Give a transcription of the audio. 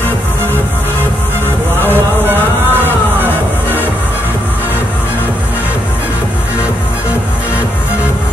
ว้าวว้าวว้าว